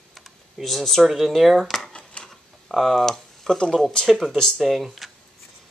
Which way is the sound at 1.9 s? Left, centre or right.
Left.